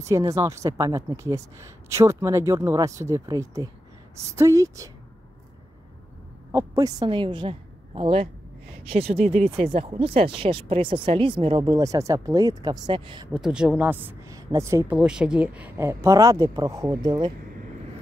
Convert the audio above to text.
Я не знала, що цей пам'ятник є. Чорт мене дьорнув раз сюди прийти. Стоїть. Описаний вже, але ще сюди, дивіться, і заход. Ну, це ще ж при соціалізмі робилася ця плитка, все. Бо тут же у нас на цій площаді паради проходили.